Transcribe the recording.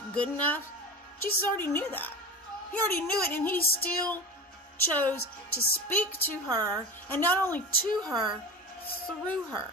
good enough. Jesus already knew that. He already knew it, and he still chose to speak to her, and not only to her, through her.